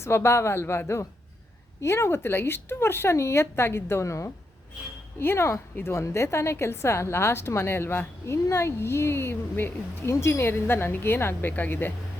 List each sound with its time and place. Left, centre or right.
0.0 s a woman's voice: left